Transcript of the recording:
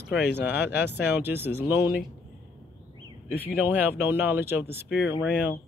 Crazy. I sound just as loony. If you don't have no knowledge of the spirit realm.